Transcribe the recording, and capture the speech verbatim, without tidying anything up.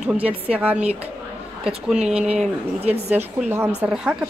ديال السيراميك كتكون يعني ديال الزاج كلها مسرحه.